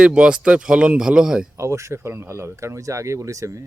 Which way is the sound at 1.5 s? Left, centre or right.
Right.